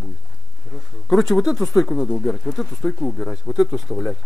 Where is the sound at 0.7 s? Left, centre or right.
Centre.